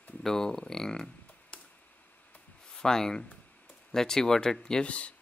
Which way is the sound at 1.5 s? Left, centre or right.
Left.